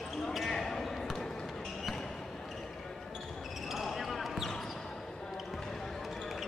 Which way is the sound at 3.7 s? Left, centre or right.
Centre.